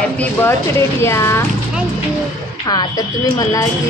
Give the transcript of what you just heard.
Happy birthday Tiya. Thank you. हां, तर तुम्ही म्हणणार की.